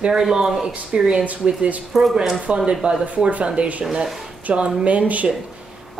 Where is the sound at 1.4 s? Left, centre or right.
Right.